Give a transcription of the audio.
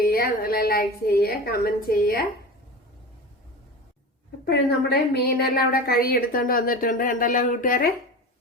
ചെയ്യുക, അതുപോലെ ലൈക്ക് ചെയ്യുക, കമന്റ് ചെയ്യുക. അപ്പോഴും നമ്മുടെ മീനെല്ലാം അവിടെ കഴുകിയെടുത്തോണ്ട് വന്നിട്ടുണ്ട്. കണ്ടല്ലോ കൂട്ടുകാരെ.